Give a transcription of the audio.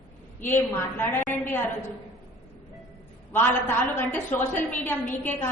ఏం మాట్లాడాడండి ఆ రోజు? వాళ్ళ తాలూకు అంటే సోషల్ మీడియా మీకే కాదు.